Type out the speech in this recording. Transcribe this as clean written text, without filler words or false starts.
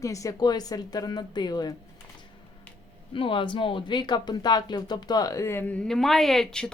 Якоїсь альтернативи. Ну, а знову двійка пентаклів. Тобто немає чіткого.